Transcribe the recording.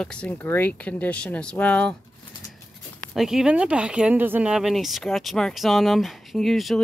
Looks in great condition as well. Like, even the back end doesn't have any scratch marks on them. Usually.